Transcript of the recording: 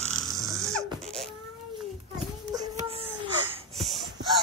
ขอเล่นด้วย